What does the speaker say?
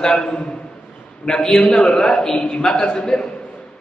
Una tienda, ¿verdad? Y mata al tendero.